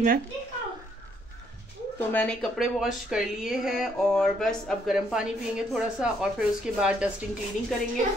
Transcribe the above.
तो मैंने कपड़े वॉश कर लिए हैं और बस अब गर्म पानी पियेंगे थोड़ा सा और फिर उसके बाद डस्टिंग क्लीनिंग करेंगे।